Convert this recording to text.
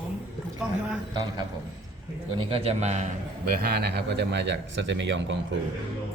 ถูกต้องใช่ไหม ต้องครับผม ตัวนี้ก็จะมาเบอร์ 5 นะครับ ก็จะมาจากสเตเมยองกองครู